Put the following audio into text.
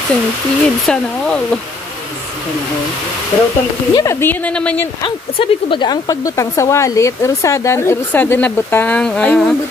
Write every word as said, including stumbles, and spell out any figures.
Thank you. Sana all. Sana all. Pero utang ko Yan na, diyan na naman yan. Ang, sabi ko baga, ang pagbutang sa wallet, erusadan, erusada na butang. Ah. Ay,